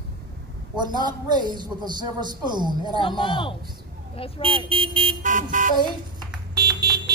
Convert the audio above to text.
Were not raised with a silver spoon in our mouths. That's right. Through faith.